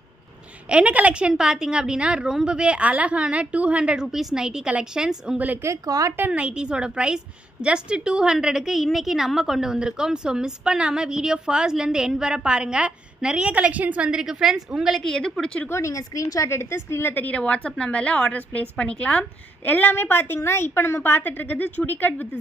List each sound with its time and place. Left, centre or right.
0.7 s a woman's voice: right
1.3 s a woman's voice: centre
5.6 s a woman's voice: right
6.3 s a woman's voice: right
14.1 s a woman's voice: centre
15.0 s a woman's voice: centre
15.7 s a woman's voice: left
16.5 s a woman's voice: left
17.1 s a woman's voice: left
17.4 s a woman's voice: left
19.6 s a woman's voice: left